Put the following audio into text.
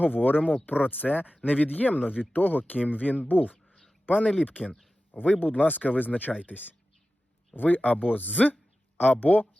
Говоримо про це невід'ємно від того, ким він був. Пане Ліпкін, ви, будь ласка, визначайтесь. Ви або з, або